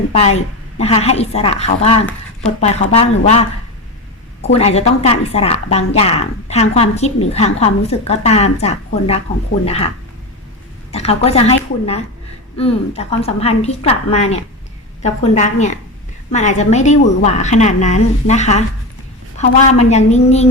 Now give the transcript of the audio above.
ไปนะคะ ให้อิสระเขาบ้างปลดปล่อยเขาบ้างหรือว่า คุณอาจจะต้องการอิสระบางอย่าง ทางความคิดหรือทางความรู้สึกก็ตามจากคนรักของคุณนะคะ แต่เขาก็จะให้คุณนะ แต่ความสัมพันธ์ที่กลับมาเนี่ย กับคนรักเนี่ย มันอาจจะไม่ได้หวือหวาขนาดนั้นนะคะ เพราะว่ามันยังนิ่งๆ